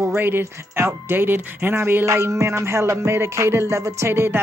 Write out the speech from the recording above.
Overrated, outdated, and I be like, man, I'm hella medicated, levitated. I